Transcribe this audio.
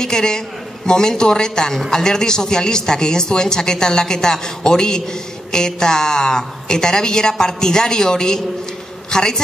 Ere, momentu horretan Alderdi Sozialistak egin zuen txaketa aldaketa hori eta erabilera partidario hori jarraitzen.